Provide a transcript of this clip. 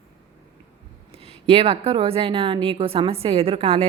ఏ ఒక్క రోజైనా నీకు సమస్య ఎదురు కాలేదా?